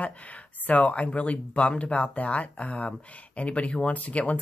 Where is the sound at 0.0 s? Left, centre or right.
Left.